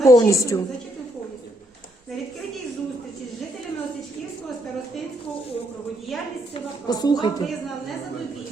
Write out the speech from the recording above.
Повністю. Зачитую повністю. На відкритій зустрічі з жителями Осичківського старостинського округу діяльність Сивака Послухайте. була визнана незадовільною.